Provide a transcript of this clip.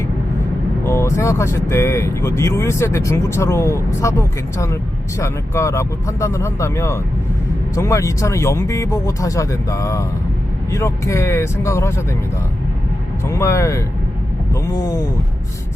생각하실 때 이거 니로 1세대 중고차로 사도 괜찮지 않을까라고 판단을 한다면 정말 이 차는 연비 보고 타셔야 된다, 이렇게 생각을 하셔야 됩니다. 정말 너무.